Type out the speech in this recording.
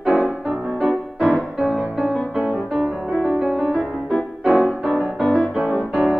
(no speech)